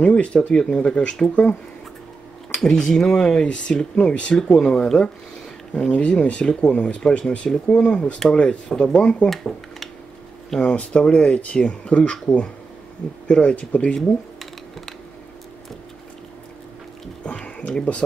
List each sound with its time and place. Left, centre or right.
0.0 s speech: left
0.6 s speech: centre
2.5 s speech: centre
4.6 s speech: centre
10.6 s speech: left
13.3 s speech: left
13.9 s a sound: centre
17.2 s a sound: left